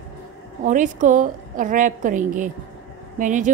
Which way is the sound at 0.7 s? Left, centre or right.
Right.